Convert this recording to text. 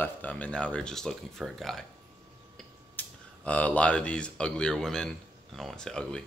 Left them, and now they're just looking for a guy. A lot of these uglier women, I don't want to say ugly,